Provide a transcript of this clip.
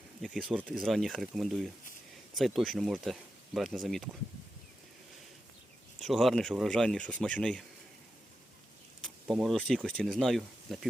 Який сорт із ранніх рекомендую. Цей точно можете брати на замітку. Що гарний, що врожайний, що смачний. По морозостійкості не знаю. На пів.